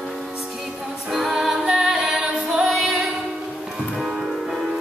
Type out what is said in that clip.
Just keep on smiling for you.